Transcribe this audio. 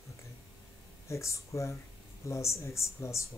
Okay, x square plus x plus 1.